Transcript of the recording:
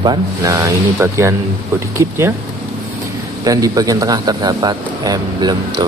Nah, ini bagian body kitnya, dan di bagian tengah terdapat emblem.